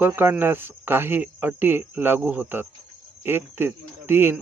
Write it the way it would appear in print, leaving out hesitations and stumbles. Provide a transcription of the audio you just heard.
काढण्यास काही अटी लागू होतात. 1 ते 3.